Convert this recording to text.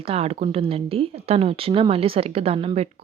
ఆడుకుంటుందండి. తను వచ్చినా మళ్ళీ సరిగ్గా దండం పెట్టుకో.